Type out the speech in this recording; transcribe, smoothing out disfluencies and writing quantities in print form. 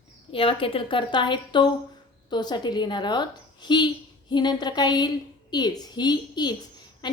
या वाक्यातील कर्ता आहे तो. तोसाठी लिहिणार आहोत ही. ही नंतर काय येईल? Is. He is. आणि.